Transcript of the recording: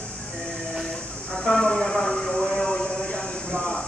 たくさんの皆さんに応援をいただいたんですが。